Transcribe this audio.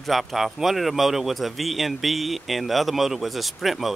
Dropped off. One of the motor was a VNB and the other motor was a Sprint motor.